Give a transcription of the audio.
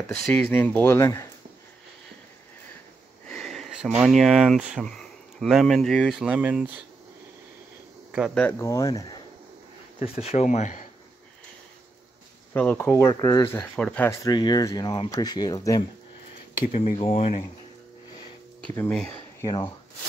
The seasoning boiling. Some onions, some lemon juice, lemons. Got that going. Just to show my fellow co-workers that for the past 3 years, you know, I'm appreciative of them keeping me going and keeping me, you know,